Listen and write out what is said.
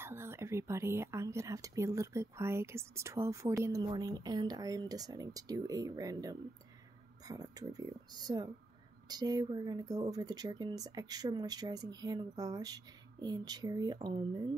Hello everybody, I'm gonna have to be a little bit quiet because it's 12:40 in the morning and I am deciding to do a random product review. So today we're gonna go over the Jergens Extra Moisturizing Hand Wash in Cherry Almond.